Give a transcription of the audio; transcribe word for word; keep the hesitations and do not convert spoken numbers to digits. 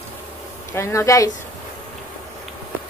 Kain na guys.